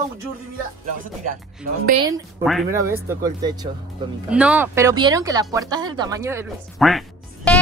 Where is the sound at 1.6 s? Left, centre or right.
Centre.